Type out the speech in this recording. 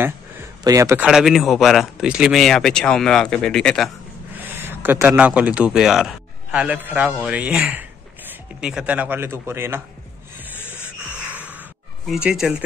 पर यहाँ पे खड़ा भी नहीं हो पा रहा, तो इसलिए मैं यहाँ पे छाँव में आके बैठ गया था। खतरनाक वाली धूप है यार, हालत ख़राब हो रही है, इतनी खतरनाक वाली धूप हो रही है ना। नीचे चलते।